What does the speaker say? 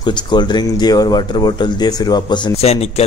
कुछ cold drink दिए और वाटर बोतल दिए, फिर वापस से निकल।